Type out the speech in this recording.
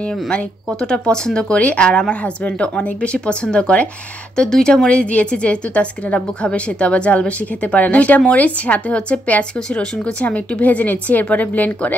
মানে কতটা পছন্দ করি, আর আমার হাজব্যান্ডও অনেক বেশি পছন্দ করে। তো দুইটা মরিচ দিয়েছি, যেহেতু তাসকিনের আব্বু খাবে, সে তো আবার জাল বেশি খেতে পারে না। দুইটা মরিচ সাথে হচ্ছে পেঁয়াজ কুচি, রসুন কুচি আমি একটু ভেজে নিচ্ছি। এরপরে ব্লেন্ড করে।